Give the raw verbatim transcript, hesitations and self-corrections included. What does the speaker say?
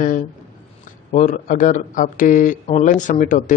हैं। और अगर आपके ऑनलाइन सबमिट होते।